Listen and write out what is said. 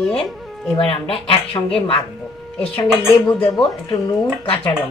নিয়ে এবার আমরা একসঙ্গে মাখবো। এর সঙ্গে লেবু দেবো, একটু নুন, কাঁচা লঙ্কা।